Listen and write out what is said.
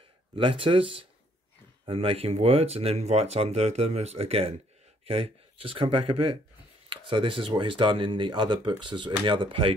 letters and making words, and then writes under them again. Okay, just come back a bit. So this is what he's done in the other books, in the other pages.